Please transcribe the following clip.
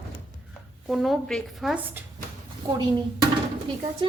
কোনো ব্রেকফাস্ট করিনি, ঠিক আছে?